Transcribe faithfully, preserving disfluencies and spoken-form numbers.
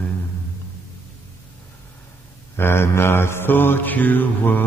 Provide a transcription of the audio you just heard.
And I thought you were.